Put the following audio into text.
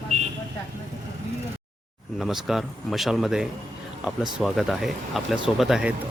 नमस्कार, मशालमध्ये आपलं स्वागत आहे. आपल्यासोबत आहेत.